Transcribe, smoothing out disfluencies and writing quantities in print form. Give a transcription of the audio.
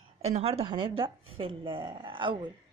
النهاردة هنبدأ في أول.